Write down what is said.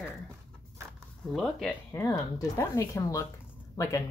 Look at him. Does that make him look like a